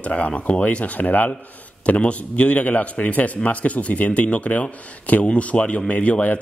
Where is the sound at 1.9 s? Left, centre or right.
Left.